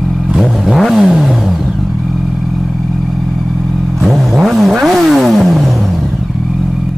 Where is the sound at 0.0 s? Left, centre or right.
Centre.